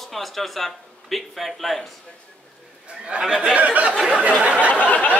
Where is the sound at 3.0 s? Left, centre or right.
Right.